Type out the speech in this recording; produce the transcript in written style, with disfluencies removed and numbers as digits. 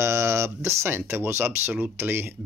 The scent was absolutely